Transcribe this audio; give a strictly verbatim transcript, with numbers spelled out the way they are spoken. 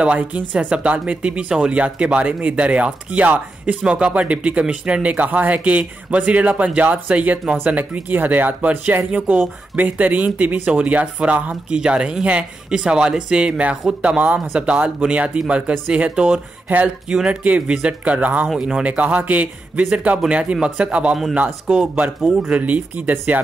लवाहिकीन से अस्पताल में तिबी सहूलियात के बारे में दरियाफ्त किया। इस मौका पर डिप्टी कमिश्नर ने कहा है कि वज़ीर आला पंजाब सैयद मोहसिन नकवी की हदायत पर शहरियों को बेहतरीन तिबी सहूलियात फराहम की जा रही हैं। इस हवाले से मैं खुद तमाम अस्पताल, बुनियादी मरकज़ सेहत और हेल्थ यूनिट के विज़िट कर रहा हूँ। इन्होंने कहा कि विज़िट का बुनियादी मकसद अवामुन्नास को भरपूर रिलीफ की दस्तियाबी।